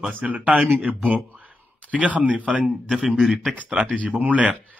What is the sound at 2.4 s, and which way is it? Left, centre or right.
Speech, right.